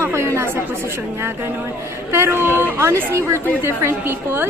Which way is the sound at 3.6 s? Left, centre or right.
Right.